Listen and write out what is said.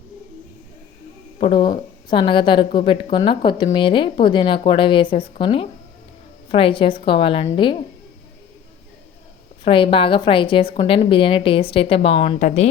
ఇప్పుడు సన్నగా తరుక్కు పెట్టుకున్న కొత్తిమీర, పుదీనా కూడా వేసేసుకొని ఫ్రై చేసుకోవాలండి. బాగా ఫ్రై చేసుకుంటేనే బిర్యానీ టేస్ట్ అయితే బాగుంటుంది.